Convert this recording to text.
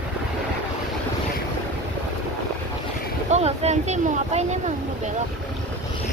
Kok nggak keren sih? Mau ngapain emang? Mau belok?